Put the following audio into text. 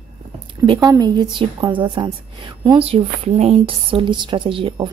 Become a YouTube consultant. Once you've learned solid strategy of